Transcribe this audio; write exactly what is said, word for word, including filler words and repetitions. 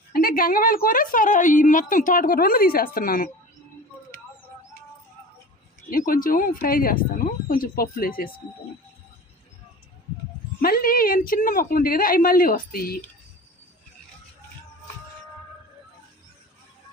అంటే గంగవాయల కూర సొర ఈ మొత్తం తోటకూర రెండు తీసేస్తున్నాను. నేను కొంచెం ఫ్రై చేస్తాను, కొంచెం పప్పులు వేసేసుకుంటాను. మళ్ళీ చిన్న మొక్కలు ఉంటాయి కదా, అవి మళ్ళీ వస్తాయి.